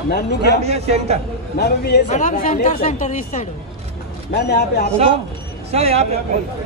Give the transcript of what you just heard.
Ma'am look यहाँ, centre. Ma'am अभी ये madam centre centre इस साइड। मैम यहाँ पे आप। सर यहाँ पे।